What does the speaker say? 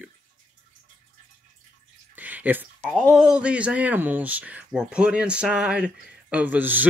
If all these animals were put inside of a zoo,